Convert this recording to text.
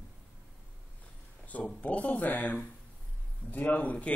So both of them deal with the